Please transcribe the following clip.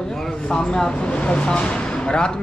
शाम में आपको कल शाम रात में।